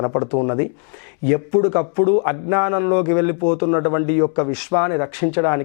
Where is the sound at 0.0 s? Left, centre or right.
Left.